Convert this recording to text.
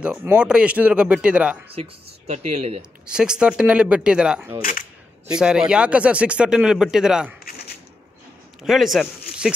Motor ಎಷ್ಟು ದೂರ ಬಿಟ್ಟಿದ್ದೀರಾ? 6:30ಯಲ್ಲಿದೆ. 6:30ನಲ್ಲಿ ಬಿಟ್ಟಿದ್ದೀರಾ? ಹೌದು. ಸರಿ, ಯಾಕೆ ಸರ್ 6:30ನಲ್ಲಿ ಬಿಟ್ಟಿದ್ದೀರಾ ಹೇಳಿ ಸರ್? 6.